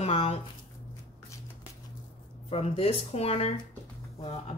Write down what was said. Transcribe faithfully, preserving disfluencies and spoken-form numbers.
Amount from this corner. Well, I